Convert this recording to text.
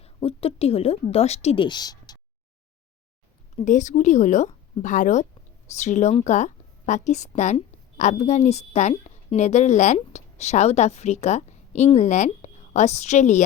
উত্তরটি হলো 10টি দেশ। দেশগুলি হলো Bharat, Sri Lanka, Pakistan, Afghanistan, Netherland, South Africa, England, Australia.